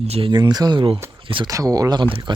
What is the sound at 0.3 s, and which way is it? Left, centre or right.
Speech, right.